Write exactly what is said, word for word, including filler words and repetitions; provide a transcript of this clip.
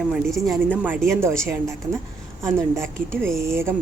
വേണ്ടിയിട്ട് ഞാനിന്ന് മടിയൻ ദോശയാണ് ഉണ്ടാക്കുന്നത്. അന്ന് ഉണ്ടാക്കിയിട്ട് വേഗം.